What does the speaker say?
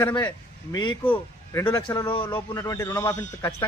తక్షణమే మీకు 2 లక్షల లోపు ఉన్నటువంటి రుణమాఫీని ఖచ్చితంగా.